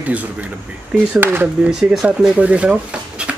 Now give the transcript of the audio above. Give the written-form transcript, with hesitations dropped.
30 रुपये की डब्बी। 30 रुपये की डब्बी। इसी के साथ मैं कोई देख रहा हूँ।